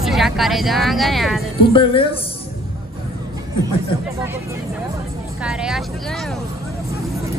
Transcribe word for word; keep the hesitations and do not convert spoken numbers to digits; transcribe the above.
Jacaré deu uma ganhada. Tudo beleza? Jacaré acho que ganhou.